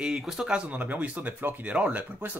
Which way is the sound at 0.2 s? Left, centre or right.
Centre.